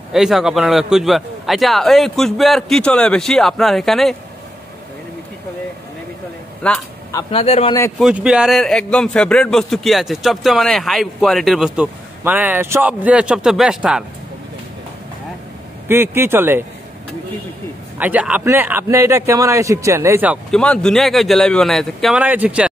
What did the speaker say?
এই চাওক আপোনালোকে কোচবিহাৰ। আচ্ছা, এই কোচবিহাৰ কি চলে বেশি আপনার এখানে? এখানে মিষ্টি চলে, জিলাপি চলে। না, আপনাদের মানে কোচবিহারের একদম ফেভারিট বস্তু কি আছে সবচেয়ে, মানে হাই কোয়ালিটির বস্তু, মানে সবচেয়ে বেস্ট আর কি কি চলে? মিষ্টি, মিষ্টি। আচ্ছা, আপনি এটা কেমন আগে শিখছেন? এই চাওক কিমান ধুনীয়াকৈ জেলেবি বনাই আছে, কেমন আগে শিখছেন?